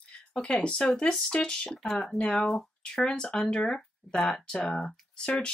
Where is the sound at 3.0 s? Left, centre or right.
Centre.